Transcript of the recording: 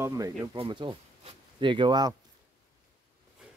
Problem, mate. No problem at all. There you go, Al.